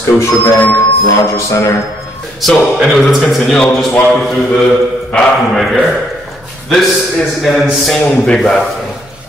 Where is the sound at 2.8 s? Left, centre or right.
Centre.